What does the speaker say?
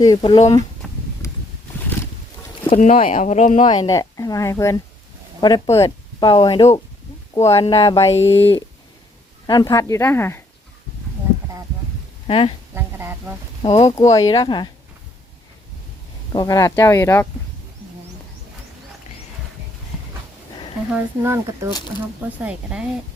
ซื้อพัดลม คนน้อยเอาพัดลมน้อยแหละมาให้เพิ่น พอได้เปิดเป่าให้ลูกกวนใบ นั่นพัดอยู่นะฮะ ลังกระดาษบ่ ฮะ ลังกระดาษบ่ โอ้กลัวอยู่แล้วค่ะ กลัวกระดาษเจ้าอยู่ดอก ให้เขานอนกระตุกเขาบ่ใส่ก็ได้